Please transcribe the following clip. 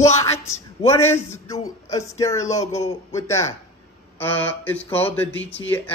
What? What is a scary logo with that? It's called the DTXC.